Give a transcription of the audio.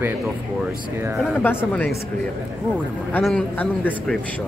Respeto, of course. Kaya, Ano, nabasa mo na yung script? Oo naman. Anong description?